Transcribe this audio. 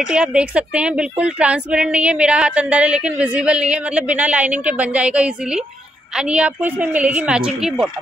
आप देख सकते हैं बिल्कुल ट्रांसपेरेंट नहीं है, मेरा हाथ अंदर है लेकिन विजिबल नहीं है, मतलब बिना लाइनिंग के बन जाएगा इजीली। एंड ये आपको इसमें मिलेगी मैचिंग की बॉटम।